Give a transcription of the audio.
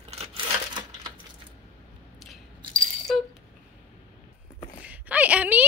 Boop. Hi, Emmy.